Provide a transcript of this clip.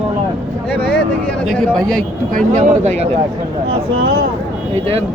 দেখি ভাইয়া, একটু কাইন্ডলি আমার জায়গা দেন। এই দেন।